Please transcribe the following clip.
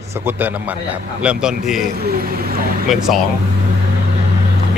สกูตเตอร์น้ำมันนะครับ เริ่มต้นที่12,000